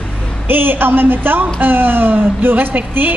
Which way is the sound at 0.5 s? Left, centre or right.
Right.